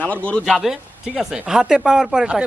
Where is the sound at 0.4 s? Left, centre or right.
Centre.